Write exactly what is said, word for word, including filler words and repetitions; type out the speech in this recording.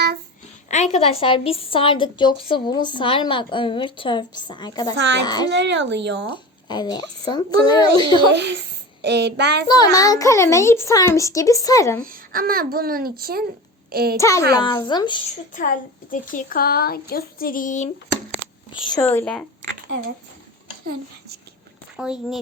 Arkadaşlar biz sardık, yoksa bunu sarmak ömür törpüsü arkadaşlar. Saatler alıyor. Evet. Bunu e, ben size Normal kaleme ip sarmış gibi sarın. Ama bunun için e, Tel lazım. Şu tel, bir dakika göstereyim. Şöyle. Evet. Şöyle ben çıkayım. Ay ne.